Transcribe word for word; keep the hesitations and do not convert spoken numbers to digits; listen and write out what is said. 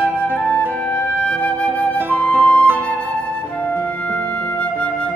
(no speech)